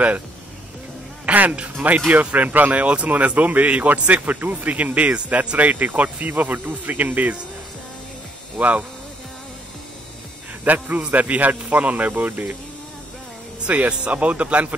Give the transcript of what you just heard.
Well. And my dear friend Pranay, also known as Dombe, he got sick for 2 freaking days. That's right, he caught fever for 2 freaking days. Wow. That proves that we had fun on my birthday. So yes, about the plan for